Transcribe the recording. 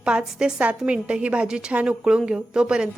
5 ते 7 मिनिटं ही भाजी छान उकळून घेऊ. तोपर्यंत.